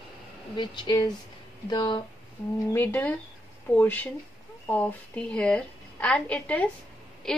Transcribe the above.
which is the middle portion of the hair, and it is